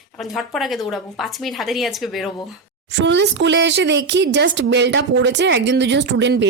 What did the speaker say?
এখন ঝটপট আগে দৌড়াবো, 5 মিনিট হাতে নিয়ে আজকে বেরোবো। শুরুতে স্কুলে এসে দেখি জাস্ট বেলটা পড়েছে, একজন দুজন স্টুডেন্ট।